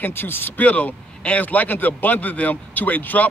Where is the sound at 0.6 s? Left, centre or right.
Centre.